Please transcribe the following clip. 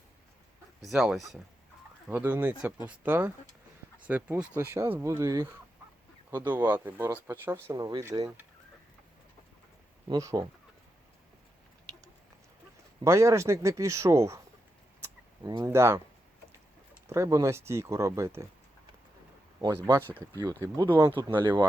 Взялися. Годівниця пуста. Все пусто. Зараз буду їх годувати, бо розпочався новий день. Ну що? Бояришник не пішов. Да. Треба настійку робити. Ось, бачите, п'ють. І буду вам тут наливати.